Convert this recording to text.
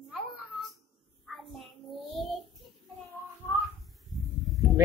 और मैंने बनाया है।